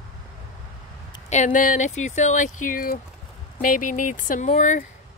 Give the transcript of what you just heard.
And then if you feel like you maybe need some more